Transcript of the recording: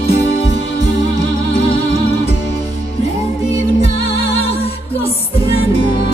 Predivna Kostrena.